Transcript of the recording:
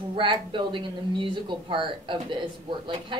Track building and the musical part of this work? Like, how